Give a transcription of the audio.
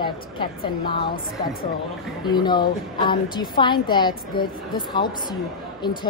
That cat and mouse battle, you know, do you find that this helps you in terms